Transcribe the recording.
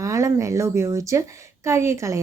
വെള്ളം ഉപയോഗിച്ച് കഴുകിക്കളയാം.